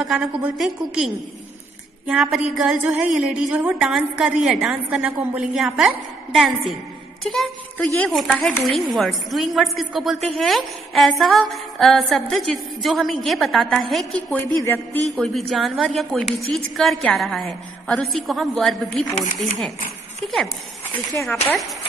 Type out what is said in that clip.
पकाना को बोलते हैं कुकिंग। यहाँ पर ये गर्ल जो है, ये लेडी जो है वो डांस कर रही है, डांस करना को हम बोलेंगे यहाँ पर डांसिंग। ठीक है, तो ये होता है doing words. Doing words किसको बोलते हैं? ऐसा शब्द जो हमें ये बताता है कि कोई भी व्यक्ति, कोई भी जानवर या कोई भी चीज कर क्या रहा है, और उसी को हम वर्ब भी बोलते हैं। ठीक है, देखिए यहाँ पर।